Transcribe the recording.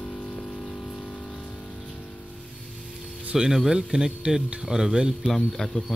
So in a well-connected or a well-plumbed aquaponic